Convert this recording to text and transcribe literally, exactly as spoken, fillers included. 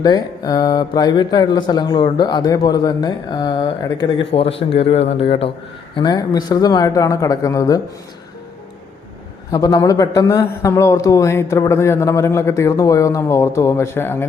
Private ആയിട്ടുള്ള സ്ഥലങ്ങളുണ്ട്. അതേപോലെ തന്നെ ആ, ഇടയ്ക്കിടയ്ക്ക് ഫോറസ്റ്റും കയറി വരുന്നുണ്ട് കേട്ടോ. അങ്ങനെ മിശ്രിതമായിട്ടാണ് കിടക്കുന്നത്. അപ്പം നമ്മൾ പെട്ടെന്ന് നമ്മൾ ഓർത്തു പോകും, ഇത്ര പെട്ടെന്ന് ചന്ദനമരങ്ങളൊക്കെ തീർന്നു പോയോ എന്ന് നമ്മൾ ഓർത്തു പോകും. പക്ഷേ അങ്ങനെ.